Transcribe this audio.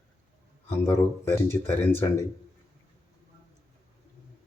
అందరూ దర్శించి తరించండి.